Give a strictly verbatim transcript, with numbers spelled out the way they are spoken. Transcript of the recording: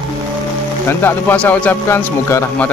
Dan tak lupa saya ucapkan semoga rahmat.